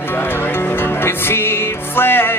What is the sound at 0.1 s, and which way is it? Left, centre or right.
Music, left.